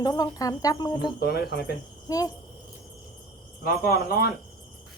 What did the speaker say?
ลองถามจับมือดู ตัวไม่ทำไม่เป็น นี่ รอก่อนมันร้อน